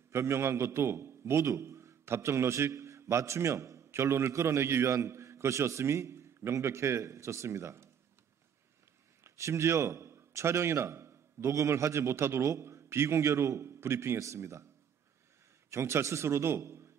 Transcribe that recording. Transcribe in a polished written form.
변명한 것도 모두 답정너식 맞춤형 결론을 끌어내기 위한 것이었음이 명백해졌습니다. 심지어 촬영이나 녹음을 하지 못하도록 비공개로 브리핑했습니다. 경찰 스스로도